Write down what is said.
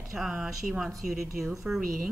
She wants you to do for reading.